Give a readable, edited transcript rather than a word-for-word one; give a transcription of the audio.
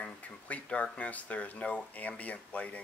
In complete darkness, there is no ambient lighting.